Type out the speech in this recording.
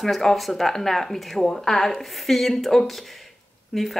Som jag ska avsluta när mitt hår är fint och nyfräscht.